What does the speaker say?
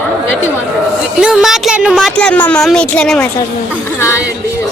గట్టిగా మాట్లాడు. నువ్వు మాట్లాడు, నువ్వు మాట్లాడు. మా మమ్మీ ఇట్లనే మాట్లాడుతుంది. హాయ్ అండి.